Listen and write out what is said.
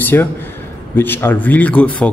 Here, which are really good for